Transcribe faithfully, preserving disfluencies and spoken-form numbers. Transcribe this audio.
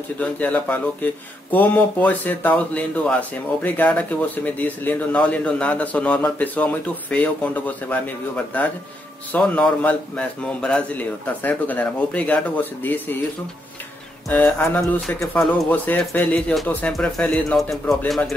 Durante ela falou que como pode ser tão lindo assim. Obrigada que você me disse lindo, não lindo nada, sou normal, pessoa muito feio quando você vai me ver, verdade? Só normal mesmo, brasileiro, tá certo, galera? Obrigado, você disse isso. Uh, Ana Lúcia que falou, você é feliz, eu tô sempre feliz, não tem problema.